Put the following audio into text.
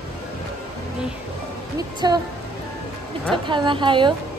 अनि मिठो मिठो खाना खायो।